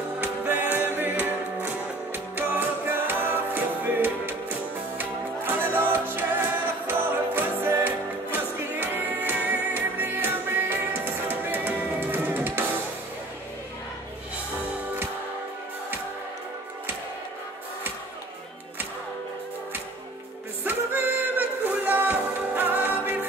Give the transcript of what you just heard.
והם כל כך יפים. הלילות של החורף הזה מזכירים לי ימים קסומים. מסובבים את כולם.